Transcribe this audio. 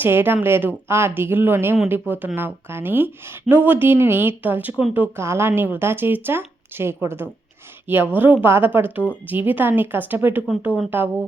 చేయడం లేదు, ఆ దిగుల్లోనే ఉండిపోతున్నావు. కానీ నువ్వు దీనిని తలుచుకుంటూ కాలాన్ని వృధా చేయొచ్చా? చేయకూడదు. ఎవరూ బాధపడుతూ జీవితాన్ని కష్టపెట్టుకుంటూ ఉంటావు.